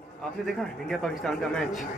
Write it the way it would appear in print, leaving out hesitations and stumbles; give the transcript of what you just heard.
आपने देखा इंडिया पाकिस्तान का मैच?